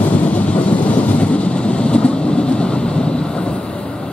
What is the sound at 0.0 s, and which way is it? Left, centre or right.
Train, left.